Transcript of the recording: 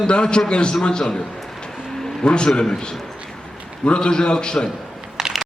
Daha çok enstrüman çalıyor. Bunu söylemek için. Murat Hoca'yı alkışlayın.